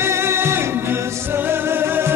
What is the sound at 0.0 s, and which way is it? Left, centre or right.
Music, right.